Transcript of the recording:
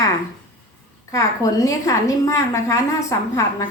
ค่ะขนนี่ค่ะนิ่มมากนะคะน่าสัมผัสนะ